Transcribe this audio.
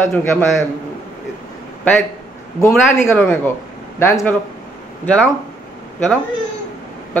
हूँ क्या मैं? गुमराह नहीं करो मेरे को। डांस करो, जलाऊं जलाऊं।